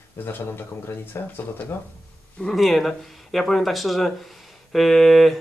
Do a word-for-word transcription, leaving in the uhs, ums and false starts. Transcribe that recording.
Wyznaczoną taką granicę co do tego? Nie, no, ja powiem tak szczerze, yy,